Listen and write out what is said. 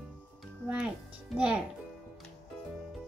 Right there.